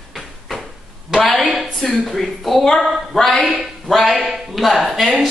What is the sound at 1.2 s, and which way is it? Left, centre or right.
Speech, centre.